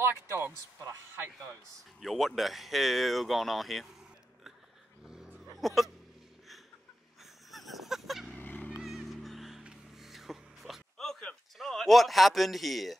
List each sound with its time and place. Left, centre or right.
0.0 s speech: right
2.0 s speech: centre
5.0 s dog: centre
5.6 s speech: centre
7.5 s a sound: centre
8.4 s honk: left
8.8 s music: centre
11.5 s speech: centre